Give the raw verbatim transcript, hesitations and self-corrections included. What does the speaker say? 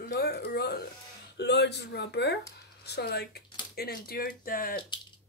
Lord, Lord's rubber, so like it endured that.